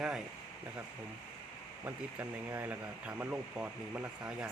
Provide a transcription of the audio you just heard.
ง่ายนะครับผม มันติดกันได้ง่ายแล้วก็ถ้ามันลงปอดนี่มันรักษายาก